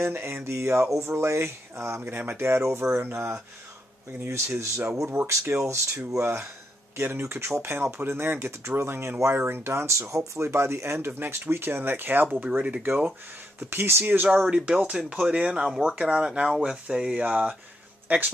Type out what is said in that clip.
And the overlay. I'm going to have my dad over, and we're going to use his woodwork skills to get a new control panel put in there and get the drilling and wiring done. So hopefully by the end of next weekend that cab will be ready to go. The PC is already built and put in. I'm working on it now with a X.